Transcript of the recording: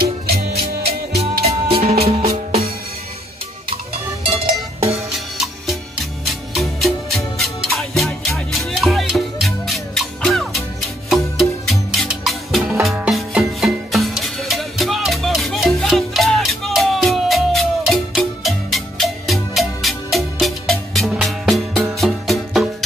Ay, ay, ay, ay. ¡Ah! Este es el combo Cuscatleco.